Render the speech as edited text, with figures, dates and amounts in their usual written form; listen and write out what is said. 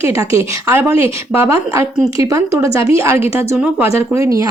ডাকে আর বলে, বাবা আর কৃপান তোরা যাবি আর গীতার জন্য বাজার করে নিয়ে।